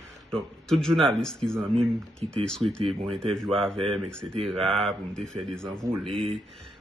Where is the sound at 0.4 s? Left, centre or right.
Centre.